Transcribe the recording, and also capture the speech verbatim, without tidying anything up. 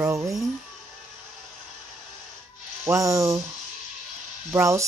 Growing while browsing.